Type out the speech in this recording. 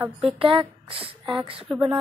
अब pickaxe x भी बना।